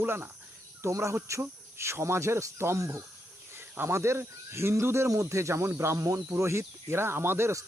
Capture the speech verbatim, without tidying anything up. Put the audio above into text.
না, তোমরা হচ্ছ সমাজের স্তম্ভ। আমাদের হিন্দুদের মধ্যে যেমন ব্রাহ্মণ, পুরোহিত, এরা আমাদের।